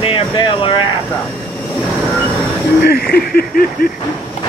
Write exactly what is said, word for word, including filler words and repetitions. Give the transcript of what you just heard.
Damn bail her ass out.